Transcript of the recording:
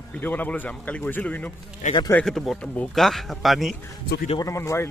ভিডিঅ' বনাবলৈ যাম। কালি গৈছিলোঁ, কিন্তু একাঠু একাঠু বোকা পানী, চ' ভিডিঅ' বনাব নোৱাৰিলোঁ।